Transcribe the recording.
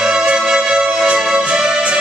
(no speech)